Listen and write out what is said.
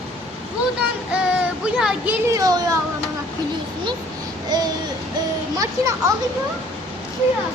Buradan bu yağ geliyor yağlanarak biliyorsunuz. Makine alıyor. Bu yağ.